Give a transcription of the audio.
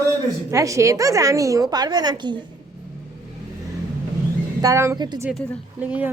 হ্যাঁ সে তো জানি, ও পারবে নাকি? তারা আমাকে একটু যেতে দাও, লেগে যাবে।